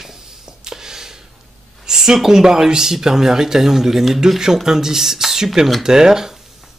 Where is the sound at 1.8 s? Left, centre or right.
Centre.